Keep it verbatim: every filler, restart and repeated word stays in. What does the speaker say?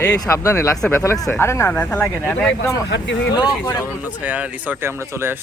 এই সাবধানে, লাগছে, ব্যথা লাগছে? আরে না, ব্যথা লাগে না, আমি একদম হাড্ডি ভেঙে অরণ্য ছায়া রিসোর্টে আমরা চলে।